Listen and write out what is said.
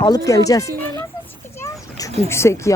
Alıp geleceğiz. Çok yüksek ya.